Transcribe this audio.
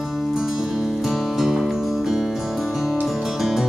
(no speech)